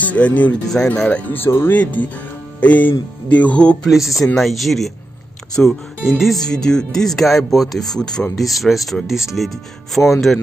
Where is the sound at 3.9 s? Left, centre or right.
Centre.